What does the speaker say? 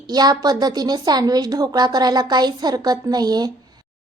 या पद्धतीने सँडविच ढोकळा करायला काहीच हरकत नाहीये.